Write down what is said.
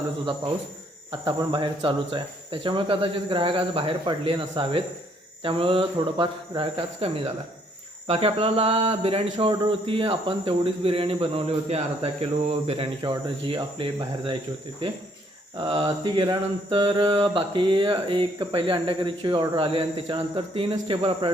चालूच होता पाऊस, आत्ता पण बाहेर चालूच आहे. त्याच्यामुळे कदाचित ग्राहक आज बाहेर पडले नसावेत, त्यामुळं थोडंफार ग्राहक आज कमी झाला. बाकी आपल्याला बिर्याणीची ऑर्डर होती, आपण तेवढीच बिर्याणी बनवली होती. अर्धा किलो बिर्याणीची ऑर्डर जी आपले बाहेर जायची होती ते ती गेल्यानंतर बाकी एक पहिले अंडाकरीची ऑर्डर आली आणि त्याच्यानंतर तीनच टेबल आपल्याला.